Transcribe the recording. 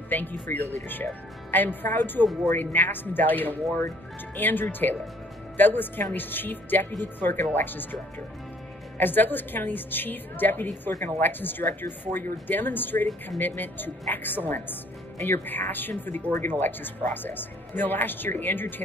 Thank you for your leadership. I am proud to award a NASS Medallion Award to Andrew Taylor, Douglas County's Chief Deputy Clerk and Elections Director. As Douglas County's Chief Deputy Clerk and Elections Director, for your demonstrated commitment to excellence and your passion for the Oregon elections process. In the last year, Andrew Taylor